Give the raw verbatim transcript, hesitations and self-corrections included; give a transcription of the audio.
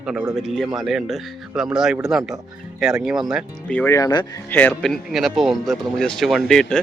കണ്ടോ, ഇവിടെ വലിയ മലയുണ്ട്. അപ്പോൾ നമ്മൾ ഇവിടെ നിന്നാണ് കേട്ടോ ഇറങ്ങി വന്നേ. അപ്പോൾ ഈ വഴിയാണ് ഹെയർ പിൻ ഇങ്ങനെ പോകുന്നത്. അപ്പോൾ നമ്മൾ ജസ്റ്റ് വണ്ടി ഇട്ട്.